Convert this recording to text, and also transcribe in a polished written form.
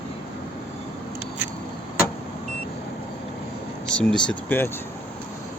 75.